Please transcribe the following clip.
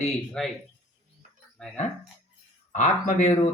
Right. నాయనా, ఆత్మ వేరు.